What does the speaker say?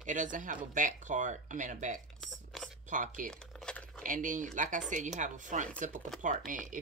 It doesn't have a back card. I mean a back pocket. And then, like I said, you have a front zipper compartment.